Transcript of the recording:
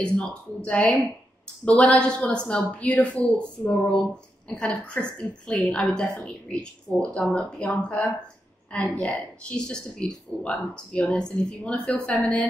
Is not all day. But when I just want to smell beautiful, floral, and kind of crisp and clean, I would definitely reach for Dama Bianca. And yeah, she's just a beautiful one, to be honest. And if you want to feel feminine,